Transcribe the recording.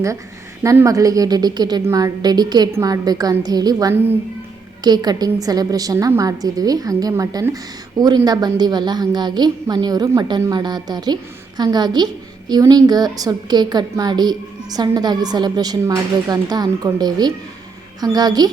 ನನ್ನ ಮಗಳಿಗೆ ಡೆಡಿಕೇಟ್ ಮಾಡ್ಬೇಕು ಅಂಥೇಳಿ 1K cutting ಸೆಲೆಬ್ರೇಷನ್ನ ಮಾಡ್ತಿದ್ವಿ. ಹಾಗೆ ಮಟನ್ ಊರಿಂದ ಬಂದೀವಲ್ಲ, ಹಾಗಾಗಿ ಮನೆಯವರು ಮಟನ್ ಮಾಡಾತ್ತಾರ್ರಿ. ಹಾಗಾಗಿ ಈವ್ನಿಂಗ್ ಸ್ವಲ್ಪ ಕೇಕ್ ಕಟ್ ಮಾಡಿ ಸಣ್ಣದಾಗಿ ಸೆಲೆಬ್ರೇಷನ್ ಮಾಡಬೇಕಂತ ಅಂದ್ಕೊಂಡೇವಿ. ಹಾಗಾಗಿ.